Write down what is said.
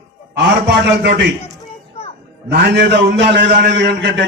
ఆర్భాటాలతోటి నాణ్యత ఉందా లేదా అనేది కనుక.